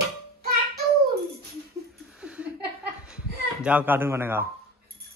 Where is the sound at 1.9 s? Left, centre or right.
Centre.